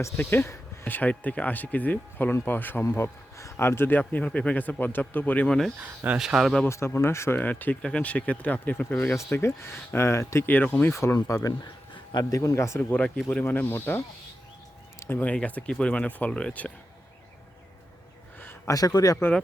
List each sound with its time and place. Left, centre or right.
0.2 s speech: left
2.9 s speech: left
5.5 s speech: centre
5.8 s speech: right
6.1 s speech: centre
6.7 s speech: left
7.3 s speech: left
10.4 s speech: left
11.3 s speech: left
13.5 s speech: left
14.9 s a sound: left
15.2 s speech: left
18.3 s a sound: left
18.7 s speech: left